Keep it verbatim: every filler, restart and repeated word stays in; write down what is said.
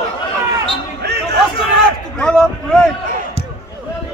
Ostavi loptu, bre! Daj loptu, ej!